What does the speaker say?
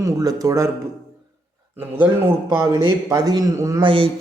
உள்ள தொடர்பு. இந்த முதல் நூற்பாவிலே பதியின் உண்மையை.